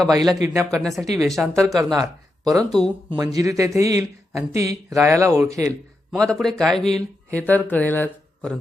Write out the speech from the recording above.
बाईला किडनॅप करण्यासाठी वेषांतर करणार, परंतु मंजिरी तेथे येईल आणि ती रायाला ओळखेल. मग आता पुढे काय होईल हे तर कळेलच. परंतु.